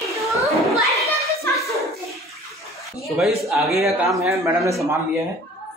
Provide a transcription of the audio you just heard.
तो भाई आगे का काम है, मैडम ने सामान लिया है।